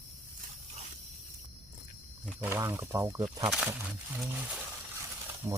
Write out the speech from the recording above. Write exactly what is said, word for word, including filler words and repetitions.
นี่ก็ว่างกระเป๋าเกือบทับครับโอ้ หมด